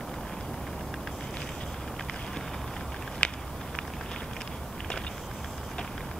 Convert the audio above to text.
(no speech)